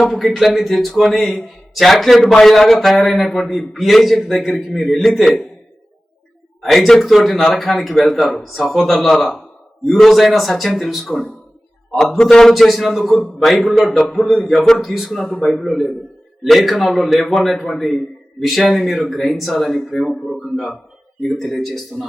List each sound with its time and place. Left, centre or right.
0.0 s a man's voice: centre
6.6 s a man's voice: centre
14.3 s a man's voice: centre